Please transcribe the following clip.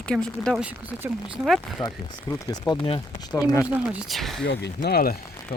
Żeby dało się go zaciągnąć na łeb. Tak jest, krótkie spodnie, sztormiak I można chodzić. I ogień. No ale to